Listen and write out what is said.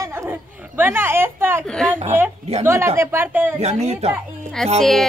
Bueno, esto aquí van 10 dólares de parte de Dianita. Y así.